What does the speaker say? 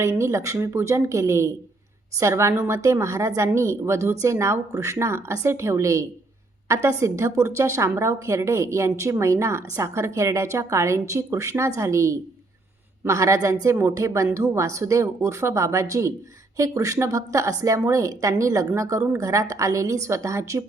मंडळींनी लक्ष्मीपूजन केले. सर्वानुमते महाराजांनी वधूचे नाव कृष्णा असे ठेवले. आता सिद्धपूरच्या शामराव खेरडे यांची मैना साखरखेर्ड्याच्या काळेंची कृष्णा झाली. महाराजांचे मोठे बंधू वासुदेव उर्फ बाबाजी हे कृष्णभक्त असल्यामुळे त्यांनी लग्न करून घरात आलेली स्वतःची.